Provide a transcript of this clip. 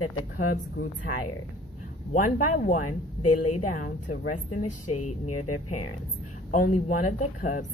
That the cubs grew tired. One by one, they lay down to rest in the shade near their parents. Only one of the cubs